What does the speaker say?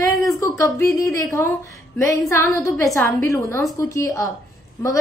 मैं उसको कभी नहीं देखा हूँ। मैं इंसान हूँ तो पहचान भी लूँ ना उसको कि मगर।